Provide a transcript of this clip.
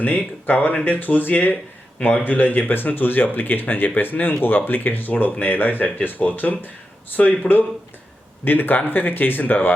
కావాలంటే choose a module అని చెప్పేసి, చూజ్ ఏ అప్లికేషన్ అని చెప్పేసి ఇంకొక అప్లికేషన్స్ కూడా ఓపెన్ అయ్యేలాగా సెట్ చేసుకోవచ్చు. సో ఇప్పుడు దీన్ని కాన్ఫిగర్ చేసిన తర్వాత.